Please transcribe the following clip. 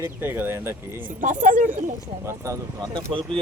ఎక్కుతాయి కదా ఎండకి. బస్తా చుడుతున్నాం సార్. బస్తాలు అంతా పొదుపు.